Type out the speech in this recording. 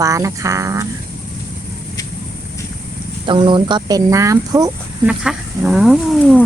านะคะ ตรงนู้นก็เป็นน้ำพุนะคะโอ้